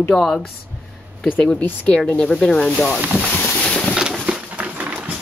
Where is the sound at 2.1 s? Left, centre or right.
Centre.